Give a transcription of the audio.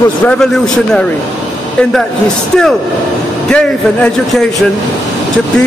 Was revolutionary in that he still gave an education to people.